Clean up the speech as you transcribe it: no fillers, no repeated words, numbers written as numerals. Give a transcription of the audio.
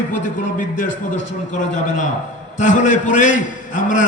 প্রতি কোনো বিদ্বেষ প্রদর্শন করা যাবে না। তাহলে পরেই আমরা।